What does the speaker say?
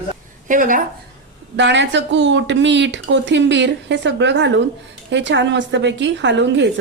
हे बघा, दाण्याचं कूट, मीठ, कोथिंबीर हे सगळं घालून हे छान मस्तपैकी हलवून घ्यायचं.